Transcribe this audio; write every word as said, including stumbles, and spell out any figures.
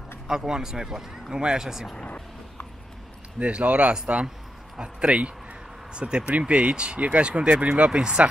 Acum nu se mai poate, nu mai e așa simplu. Deci la ora asta, a trei, să te plimbi pe aici, e ca și cum te-ai plimba prin Sahara.